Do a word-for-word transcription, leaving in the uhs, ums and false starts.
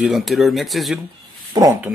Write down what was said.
Viram anteriormente, vocês viram pronto, né?